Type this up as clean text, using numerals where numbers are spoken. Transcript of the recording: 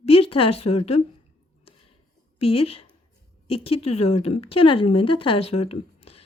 Bir ters ördüm. 1 2 düz ördüm. Kenar ilmeğini de ters ördüm.